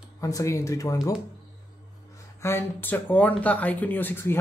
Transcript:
Once again in 3, 2, 1 go. And on the iQOO Neo 6 we